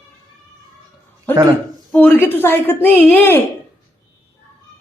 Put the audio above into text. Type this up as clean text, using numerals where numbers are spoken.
अरे चला. पोरगी तुझं ऐकत नाही.